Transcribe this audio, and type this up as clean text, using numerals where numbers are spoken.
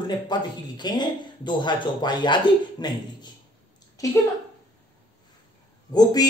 ने पद ही लिखे हैं, दोहा चौपाई आदि नहीं लिखी, ठीक है ना। गोपी।